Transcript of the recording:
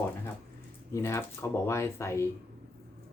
อนนะครับ นี่นะครับเขาบอกว่าให้ใส่